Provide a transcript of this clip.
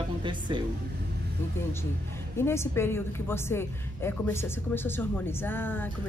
Aconteceu. Entendi. E nesse período que você começou a se hormonizar,